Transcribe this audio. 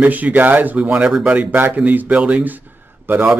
Miss you guys. We want everybody back in these buildings, but obviously.